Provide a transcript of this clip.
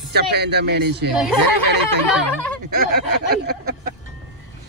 Japan the medicine. Very, very thank you.